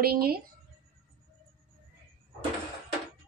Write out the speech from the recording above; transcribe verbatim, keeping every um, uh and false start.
जोड़ेंगे।